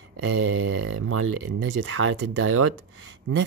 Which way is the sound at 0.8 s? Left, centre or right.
Right.